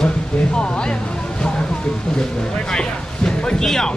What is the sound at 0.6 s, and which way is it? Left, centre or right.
Music, left.